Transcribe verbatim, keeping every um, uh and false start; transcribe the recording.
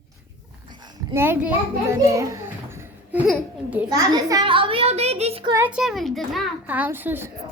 Nerede? Burada. Zaten sen abi odayı diskoya çevirdin ha. Tamam, sus.